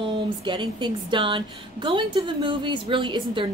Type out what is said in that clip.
Getting things done. Going to the movies really isn't their